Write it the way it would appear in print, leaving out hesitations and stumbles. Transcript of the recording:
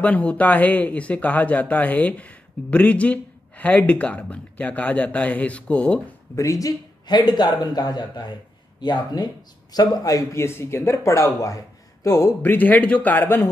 होता है इसे कहा जाता है bridge head carbon. क्या कहा जाता है इसको? Bridge head carbon कहा जाता है। यह आपने सब IUPAC के अंदर पढ़ा हुआ है। तो ब्रिज हेड जो कार्बन।